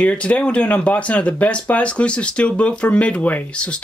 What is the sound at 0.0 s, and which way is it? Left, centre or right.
Speech, centre.